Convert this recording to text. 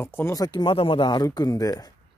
この先まだまだ歩くんで。